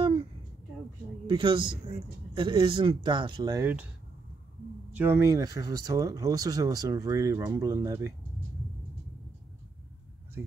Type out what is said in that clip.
Because it isn't that loud. Do you know what I mean? If it was closer to us and really rumbling, maybe. I think.